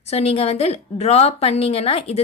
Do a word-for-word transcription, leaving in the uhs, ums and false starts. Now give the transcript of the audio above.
So நீங்கள் வந்து draw பண்ணீங்கன்னா இது.